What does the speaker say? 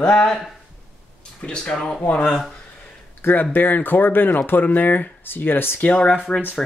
That. We just gonna wanna grab Baron Corbin and I'll put him there so you get a scale reference for